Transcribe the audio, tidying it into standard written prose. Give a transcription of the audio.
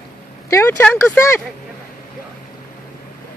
Throw it to Uncle Seth.